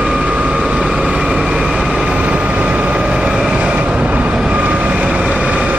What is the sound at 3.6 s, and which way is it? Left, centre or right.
Train, right.